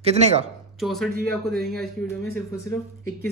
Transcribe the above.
कितने का? 64 GB आपको दे देंगे आज की वीडियो में सिर्फ और सिर्फ 21।